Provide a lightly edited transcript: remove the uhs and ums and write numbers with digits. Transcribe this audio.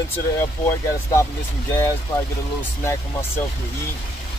To the airport, got to stop and get some gas, probably get a little snack for myself to eat.